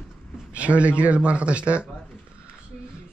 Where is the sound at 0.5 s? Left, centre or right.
Right.